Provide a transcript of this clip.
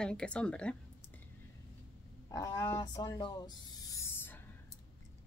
Saben qué son, ¿verdad? Ah, son los...